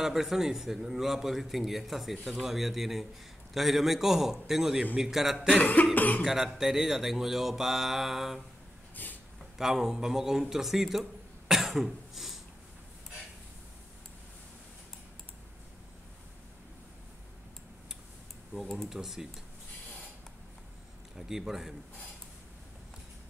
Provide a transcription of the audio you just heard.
La persona y dice, no, no la puedo distinguir, esta sí, esta todavía tiene. Entonces yo me cojo, tengo 10.000 caracteres, 10.000 caracteres ya tengo yo para... Vamos con un trocito. Vamos con un trocito. Aquí, por ejemplo.